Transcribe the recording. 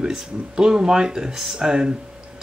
It's blue and white, this.